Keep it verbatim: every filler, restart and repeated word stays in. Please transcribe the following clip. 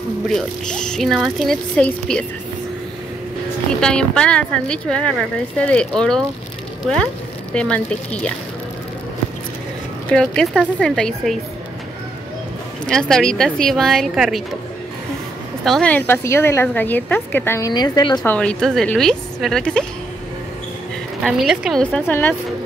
Brioche. Y nada más tiene seis piezas. Y también para sándwich voy a agarrar este de Oro Craft de mantequilla. Creo que está a sesenta y seis. Hasta ahorita sí va el carrito. Estamos en el pasillo de las galletas, que también es de los favoritos de Luis, ¿verdad que sí? A mí las que me gustan son las